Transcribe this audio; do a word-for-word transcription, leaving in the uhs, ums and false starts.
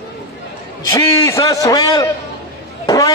Jesus will.